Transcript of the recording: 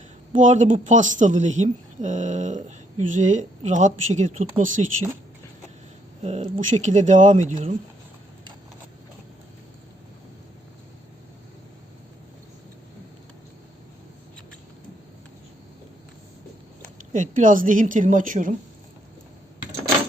Bu arada bu pastalı lehim yüzeyi rahat bir şekilde tutması için bu şekilde devam ediyorum. Evet, biraz lehim telimi açıyorum.